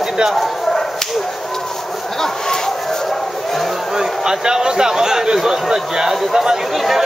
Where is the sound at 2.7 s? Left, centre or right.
Centre.